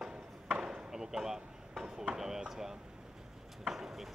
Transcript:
And we'll go up before we go out of town and shoot back.